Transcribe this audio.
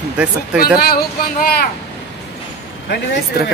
देख सकते हो इधर इस तरह।